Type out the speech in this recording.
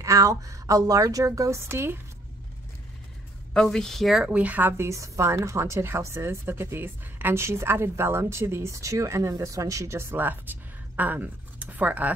Owl, a larger ghostie. Over here, we have these fun haunted houses. Look at these. And she's added vellum to these two. And then this one she just left for us.